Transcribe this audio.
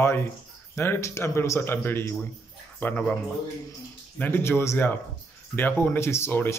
Hai, nṋe thi tambeli u sa tambeliwi vhana vha mma. Nṋe ndi Jozi hafho, ndi hafho hune tshisole.